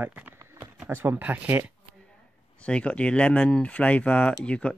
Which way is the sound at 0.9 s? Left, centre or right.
Right.